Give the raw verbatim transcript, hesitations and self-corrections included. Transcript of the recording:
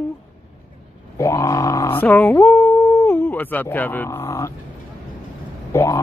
So woo! What's up, Kevin?